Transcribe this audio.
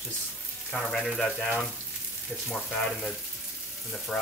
Just kind of render that down, get some more fat in the fry.